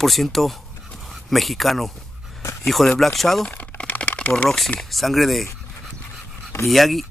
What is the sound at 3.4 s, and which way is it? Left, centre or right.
Typing, left.